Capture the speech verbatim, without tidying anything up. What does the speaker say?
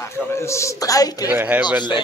Gaan we een strijker. We hebben.